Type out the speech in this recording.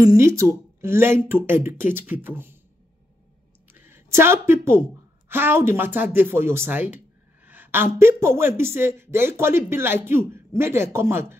You need to learn to educate people. Tell people how the matter dey for your side. And people wey be say they equally be like you, may they come out.